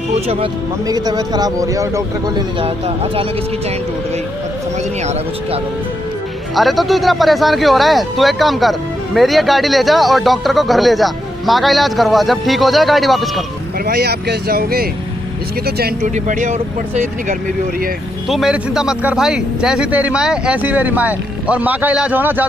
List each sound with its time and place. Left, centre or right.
0.1 s speech: right
2.6 s speech: right
6.5 s speech: centre
13.8 s speech: right
18.3 s speech: centre